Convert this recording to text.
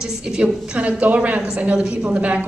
Just if you'll kind of go around, because I know the people in the back.